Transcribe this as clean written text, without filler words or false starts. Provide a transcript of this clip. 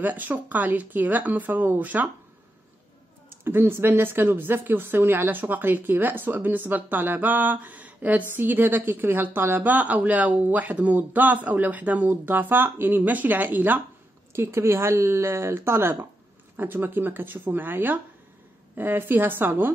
شقه للكراء مفروشه. بالنسبة للناس كانوا بزاف كيوصيوني على شقق للكراء، سواء بالنسبة للطلبة، هذا السيد هذا كيكريها للطلبة، او لا واحد موظف او لا وحده موظفة، يعني ماشي العائلة، كيكريها للطلبة. هانتوما كما كتشوفوا معايا فيها صالون.